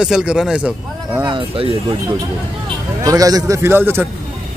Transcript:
Cell कर रहा है ना ये सब। हाँ सही है, good good good. तो गाइस देख सकते हैं फिलहाल जो छठ।